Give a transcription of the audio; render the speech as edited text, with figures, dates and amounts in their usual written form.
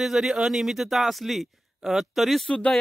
जरी अनियमितता असली तरी सुद्धा.